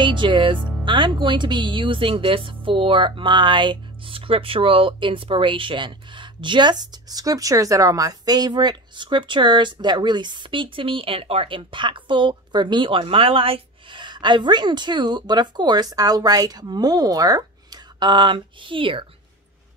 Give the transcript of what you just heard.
Pages, I'm going to be using this for my scriptural inspiration. Just scriptures that are my favorite, scriptures that really speak to me and are impactful for me on my life. I've written two, but of course I'll write more here.